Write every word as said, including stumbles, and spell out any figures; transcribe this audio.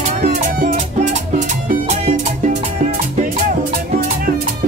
Que yo me muera.